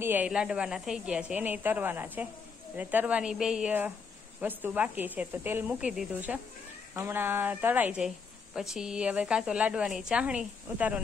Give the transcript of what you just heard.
લાડવાના થઈ ગયા છે, એને તરવાના છે. એટલે તરવાની બે વસ્તુ બાકી છે, તો તેલ મૂકી દીધું છે, હમણાં તળાઈ જાય પછી હવે કાં તો લાડવાની ચાહણી ઉતારો.